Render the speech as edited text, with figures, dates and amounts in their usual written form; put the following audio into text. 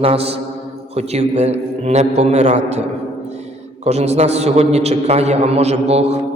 Нас хотів би не помирати. Кожен з нас сьогодні чекає, а може, Бог.